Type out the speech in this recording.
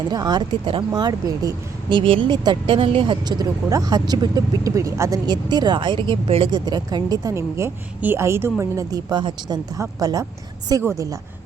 ಅಂದರೆ ಆರತಿ ಥರ ಮಾಡಬೇಡಿ. ನೀವು ಎಲ್ಲಿ ತಟ್ಟೆನಲ್ಲಿ ಹಚ್ಚಿದ್ರೂ ಕೂಡ ಹಚ್ಚಿಬಿಟ್ಟು ಬಿಟ್ಟುಬಿಡಿ. ಅದನ್ನು ಎತ್ತಿ ರಾಯರಿಗೆ ಬೆಳಗಿದ್ರೆ ಖಂಡಿತ ನಿಮಗೆ ಈ 5 ಮಣ್ಣಿನ ದೀಪ ಹಚ್ಚಿದಂತಹ ಫಲ ಸಿಗೋದಿಲ್ಲ.